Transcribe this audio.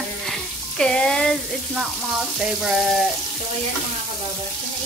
Cause it's not my favorite. So, ayan mga kababa. So,